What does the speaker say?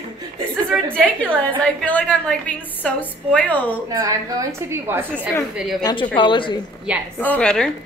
This is ridiculous. I feel like I'm being so spoiled. No, I'm going to be watching every video. Anthropologie. Yes. The sweater.